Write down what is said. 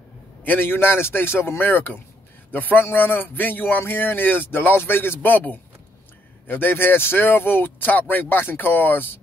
in the United States of America. The front runner venue I'm hearing is the Las Vegas Bubble. If they've had several top-ranked boxing cards.